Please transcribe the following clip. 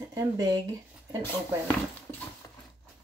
and big and open.